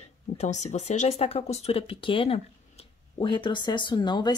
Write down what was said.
Então, se você já está com a costura pequena, o retrocesso não vai